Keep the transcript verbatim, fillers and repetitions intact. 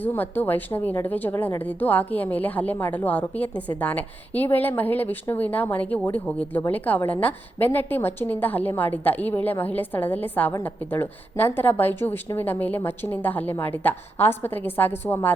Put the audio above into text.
ಮತ್ತು ವೈಷ್ಣವಿ ನಡುವೆ ಜಗಳ ನಡೆದಿದ್ದು, ಆಕೆಯ ಮೇಲೆ ಹಲ್ಲೆ ಮಾಡಲು ಆರೋಪಿ ಯತ್ನಿಸಿದ್ದಾನೆ. ಈ ವೇಳೆ ಮಹಿಳೆ ವಿಷ್ಣುವಿನ ಮನೆಗೆ ಓಡಿ ಹೋಗಿದ್ಲು. ಬಳಿಕ ಅವಳನ್ನ ಬೆನ್ನಟ್ಟಿ ಮಚ್ಚಿನಿಂದ ಹಲ್ಲೆ ಮಾಡಿದ್ದ. ಈ ವೇಳೆ ಮಹಿಳೆ ಸ್ಥಳದಲ್ಲೇ ಸಾವನ್ನಪ್ಪಿದ್ದಳು. ನಂತರ ಬೈಜು ವಿಷ್ಣುವಿನ ಮೇಲೆ ಮಚ್ಚಿನಿಂದ ಹಲ್ಲೆ ಮಾಡಿದ್ದ. ಆಸ್ಪತ್ರೆಗೆ ಸಾಗಿಸುವ ಮಾರ್ಗ.